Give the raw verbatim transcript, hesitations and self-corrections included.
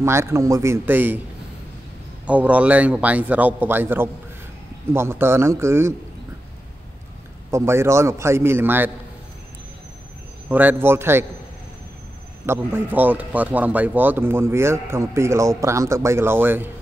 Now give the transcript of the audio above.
ម៉ែត្រក្នុងមួយវិនាទី។ Overall length ប្រវែងសរុបប្រវែងសរុបរបស់ motor ហ្នឹងគឺប្រាំបីរយម្ភៃមីលីម៉ែត្រ។ Rated voltage ដប់ប្រាំបី V ប្រើថ្មដប់ប្រាំបី V ទម្ងន់វាត្រឹមពីរគីឡូប្រាំទៅបីគីឡូឯង។